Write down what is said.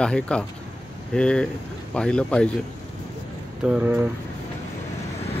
आहे का हे पाहिलं पाहिजे. तर.